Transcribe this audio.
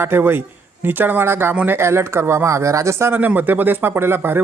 કાંઠે વહી. નીચાણવાળા ગામોને એલર્ટ કરવામાં આવ્યા. રાજસ્થાન અને મધ્યપ્રદેશમાં પડેલા ભારે